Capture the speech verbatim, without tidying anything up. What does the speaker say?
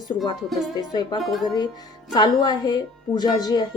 सुरुवात होत असते. स्वयंपाक वगैरे चालू आहे, पूजा जी आहे.